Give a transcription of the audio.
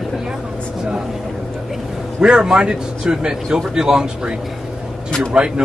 We are minded to admit Gilbert de Longsbury to your right.